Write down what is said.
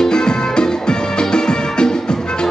(no speech)